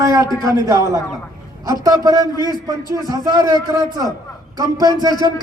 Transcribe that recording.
या ठिकाणी द्यावा लागणार. आतापर्यंत 20-25 हजार एकराचं कम्पेन्सेशन.